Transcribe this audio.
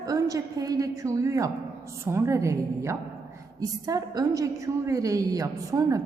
Önce P ile Q'yu yap, sonra R'yi yap. İster önce Q ve R'yi yap, sonra